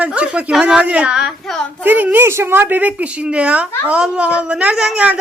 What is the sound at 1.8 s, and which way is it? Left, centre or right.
Speech, right.